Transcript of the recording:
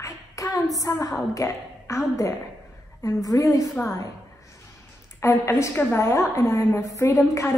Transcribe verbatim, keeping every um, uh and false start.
I can't somehow get out there and really fly? I'm Eliska Vaya and I'm a freedom.